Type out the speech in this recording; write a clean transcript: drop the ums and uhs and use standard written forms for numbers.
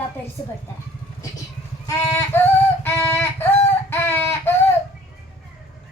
பெருசுபடுத்துறேன்.